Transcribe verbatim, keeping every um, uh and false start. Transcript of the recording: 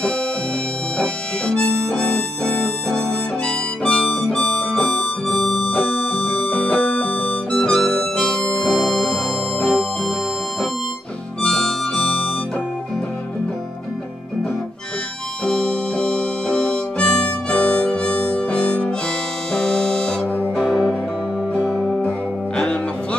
I'm a